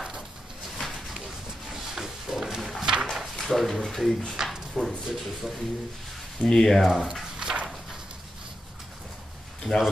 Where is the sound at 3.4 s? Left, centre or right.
Centre.